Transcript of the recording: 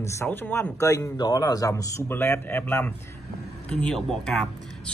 600W một kênh, đó là dòng Superled F5 thương hiệu Bọ Cạp.